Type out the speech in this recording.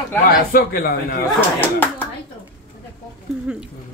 Vaya, sóquela de nada, sóquela.